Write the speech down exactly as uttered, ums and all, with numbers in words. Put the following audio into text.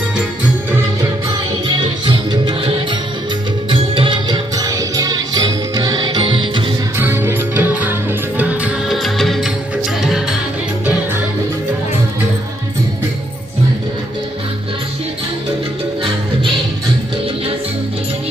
उडाल्या पायऱ्या शंभर, उडाल्या पायऱ्या शंभर, झाला आनंद आणि बहार, झाला आनंद आणि बहार. स्वर्गात आकाश गंगा, गंगेला सोनेरी.